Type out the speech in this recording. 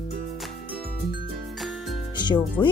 Що ви.